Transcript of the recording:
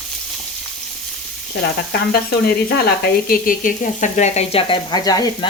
चला आता कांदा सोनेरी झाला का एक एक एक एक ह्या सगळ्या काही ज्या काही भाज्या आहेत ना.